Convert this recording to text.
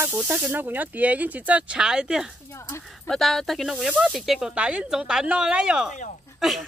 Của ta cái nó cũng nhớ tiền nhưng chỉ cho trái tiền mà ta cái nó cũng nhớ bao tiền chơi của ta nhưng giống ta nó lấy rồi.